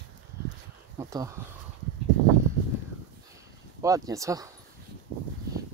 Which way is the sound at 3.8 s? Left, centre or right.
Centre.